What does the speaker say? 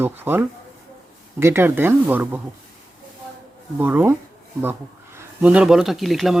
যোগফল greater than বড় বাহু, বড় বাহু। বন্ধুরা বলো তো কী লিখলাম?